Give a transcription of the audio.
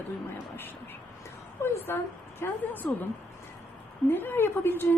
Duymaya başlar. O yüzden kendiniz olun. Neler yapabileceğinizi